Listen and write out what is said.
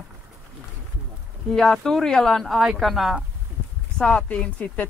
Ja Turjalan aikana saatiin sitten